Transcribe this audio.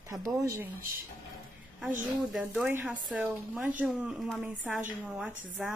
Tá bom, gente? Ajuda, doe ração, mande uma mensagem no WhatsApp.